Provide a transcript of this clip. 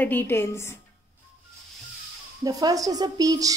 The details. The first is a peach.